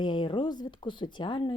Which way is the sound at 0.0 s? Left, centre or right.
Centre.